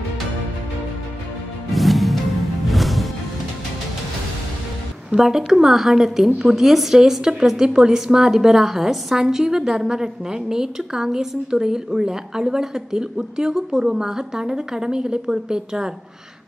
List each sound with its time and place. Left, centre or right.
1.7 s music: centre
5.1 s a woman's voice: centre